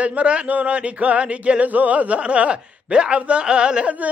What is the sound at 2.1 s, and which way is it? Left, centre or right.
Speech, right.